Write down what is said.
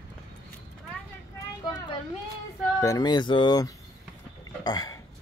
Con permiso. Permiso. Ah.